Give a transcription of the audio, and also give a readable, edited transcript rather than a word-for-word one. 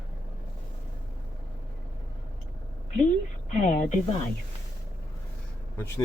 Please pair device. Ночний.